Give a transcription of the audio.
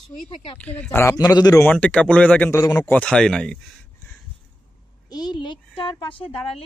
হয়েই থাকে, আপনারা আর আপনারা যদি রোমান্টিক কাপল হয়ে থাকেন তাহলে তো কোনো কথাই নাই। এই লেকটার পাশে দাঁড়ালে।